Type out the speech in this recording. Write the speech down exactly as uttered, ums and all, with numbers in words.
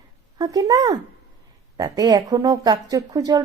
আগে না, তাতে এখনো কাকচক্ষু জল।